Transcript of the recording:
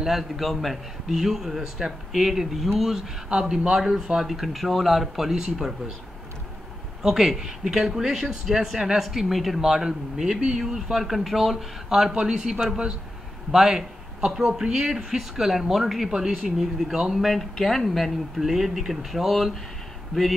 As the government. Step 8 is the use of the model for the control or policy purpose. Okay, the calculation suggests an estimated model may be used for control or policy purpose. By appropriate fiscal and monetary policy makes, the government can manipulate the control.